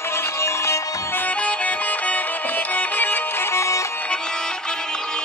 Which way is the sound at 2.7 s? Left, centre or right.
Left.